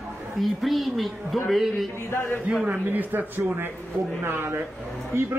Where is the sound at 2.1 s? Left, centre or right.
Left.